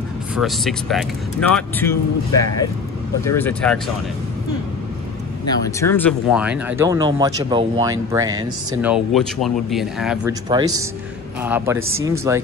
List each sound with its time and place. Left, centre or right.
0.4 s speech: centre
3.3 s speech: centre
5.5 s speech: centre
10.5 s speech: centre